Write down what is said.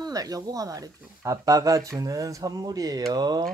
선물 여보가 말해줘. 아빠가 주는 선물이에요.